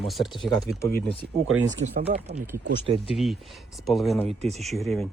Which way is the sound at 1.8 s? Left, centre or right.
Right.